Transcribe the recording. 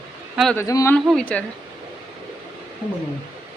હાલો, તો જમવાનું શું વિચાર? શું બનાવું?